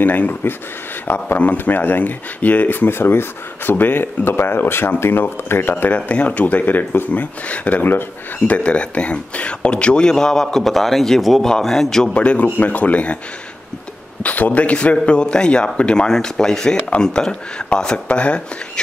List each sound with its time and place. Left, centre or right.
0.0 s speech: left
2.9 s speech: left
5.9 s speech: left; by 12.1 s centre
12.1 s speech: left
14.2 s speech: left